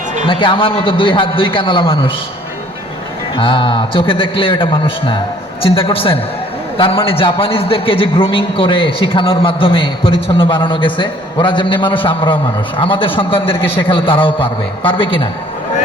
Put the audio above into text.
নাকি আমার মতো দুই হাত দুই কানালা মানুষ? চোখে দেখলে এটা মানুষ না। চিন্তা করছেন? তার মানে জাপানিজদেরকে যে গ্রুমিং করে শেখানোর মাধ্যমে পরিচ্ছন্ন বানানো গেছে, ওরা যেমনি মানুষ আমরাও মানুষ। আমাদের সন্তানদেরকে শেখালে তারাও পারবে, পারবে কিনা?